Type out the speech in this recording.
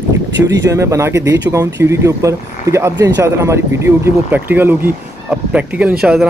Theory जो है मैं बना के दे चुका हूँ थ्योरी के ऊपर, ठीक है। अब जो इंशाअल्लाह हमारी वीडियो होगी वो प्रैक्टिकल होगी। अब प्रैक्टिकल इंशाअल्लाह।